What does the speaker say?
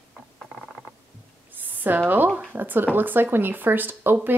So that's what it looks like when you first open.